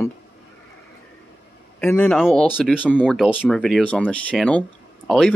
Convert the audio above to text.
And then I will also do some more dulcimer videos on this channel. I'll even